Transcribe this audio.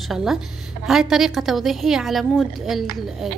شاء الله. هاي طريقة توضيحية على مود.